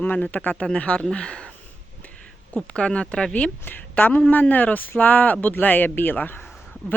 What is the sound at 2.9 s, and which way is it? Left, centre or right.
Speech, left.